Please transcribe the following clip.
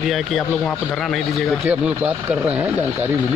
दिया है कि आप लोग वहाँ पर धरना नहीं दीजिएगा। देखिए, हम लोग बात कर रहे हैं, जानकारी मिली।